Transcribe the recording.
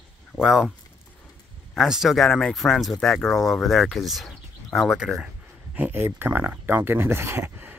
Well, I still got to make friends with that girl over there because, well, look at her. Hey, Abe, come on out. Don't get into the cat.